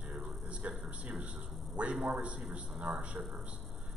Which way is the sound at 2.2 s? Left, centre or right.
Right.